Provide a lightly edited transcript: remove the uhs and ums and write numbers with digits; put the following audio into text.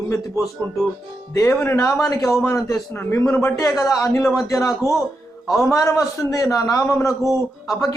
దుమ్మెత్తి పోసుకుంటూ దేవుని నామానికి అవమానం తెస్తున్నాడు. మిమ్మల్ని బట్టే కదా అన్యుల మధ్య నాకు అవమానం వస్తుంది, నా నామమునకు.